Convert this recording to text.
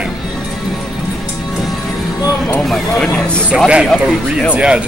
Oh my goodness. Just like that, the reads, yeah,